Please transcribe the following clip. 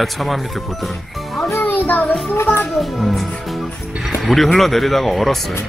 처마 밑에 고드름. 얼음이 다 왜 쏟아져? 물이 흘러내리다가 얼었어요.